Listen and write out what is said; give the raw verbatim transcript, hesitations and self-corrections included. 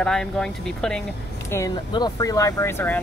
That I am going to be putting in little free libraries around.